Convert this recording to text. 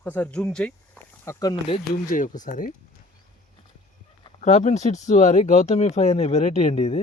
ఒకసారి జూమ్ చేయి, అక్కడ నుండి జూమ్ చేయి ఒకసారి. క్రాపిన్ సీడ్స్ వారి గౌతమి 5 అనే వెరైటీ అండి ఇది.